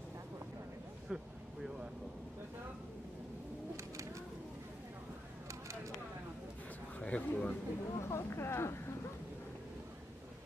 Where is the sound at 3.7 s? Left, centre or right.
Right.